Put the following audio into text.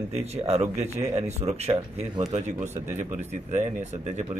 जनतेची आरोग्याचे आणि सुरक्षा ही महत्त्वाची गोष्ट सध्याच्या परिस्थितीत आहे आणि सध्याच्या परिस्थितीत.